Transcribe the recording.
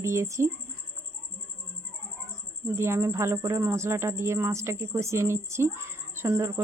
দিয়েছি। দিয়ে আমি ভালো করে মশলাটা দিয়ে মাছটাকে কষিয়ে নিচ্ছি সুন্দর করে।